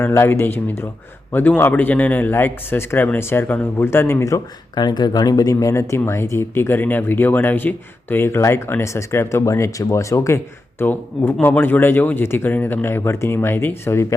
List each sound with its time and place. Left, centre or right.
0.0 s speech: left
4.7 s speech: left